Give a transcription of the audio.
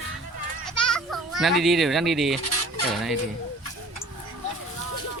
นั่งดีๆเดี๋ยวนั่งดีๆเออนั่งดีๆ